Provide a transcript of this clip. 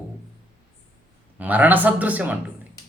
మరణ సదృశ్యం అంటుంది.